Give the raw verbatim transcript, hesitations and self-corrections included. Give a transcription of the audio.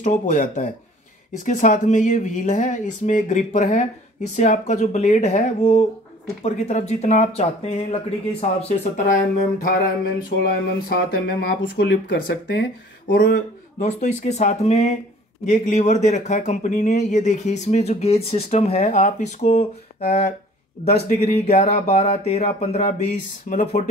Stop हो जाता है। इसके साथ में ये व्हील है, इसमें एक ग्रिपर है, इससे आपका जो ब्लेड है वो ऊपर की तरफ जितना आप चाहते हैं लकड़ी के हिसाब से सत्रह एम एम, अठारह एम एम, सोलह एम एम, सात एम एम आप उसको लिफ्ट कर सकते हैं। और दोस्तों इसके साथ में ये एक लीवर दे रखा है कंपनी ने। ये देखिए इसमें जो गेज सिस्टम है, आप इसको दस डिग्री, ग्यारह, बारह, तेरह, पंद्रह, बीस, मतलब फोर्टी।